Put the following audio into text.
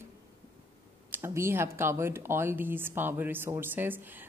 We have covered all these power resources.